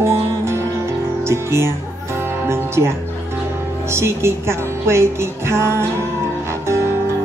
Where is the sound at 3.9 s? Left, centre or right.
Right.